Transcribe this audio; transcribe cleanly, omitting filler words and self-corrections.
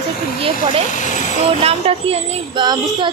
একটু গিয়ে পড়ে। তো নামটা কি আমি বুঝতে পারছি।